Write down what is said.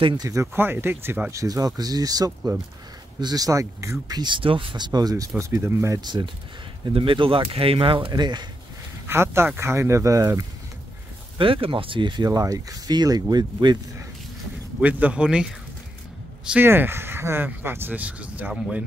Distinctive. They were quite addictive actually as well, because as you suck them, there's this like goopy stuff. I suppose it was supposed to be the medicine in the middle that came out, and it had that kind of bergamot, if you like, feeling with the honey. So yeah, back to this because damn wind.